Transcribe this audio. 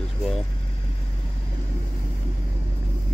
As well.